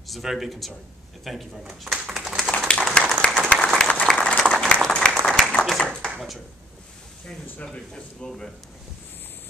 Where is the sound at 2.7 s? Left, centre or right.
Left.